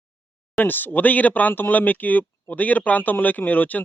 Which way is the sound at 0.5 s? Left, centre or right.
Left.